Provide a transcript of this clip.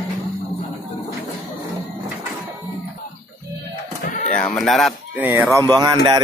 Ya, mendarat ini rombongan dari.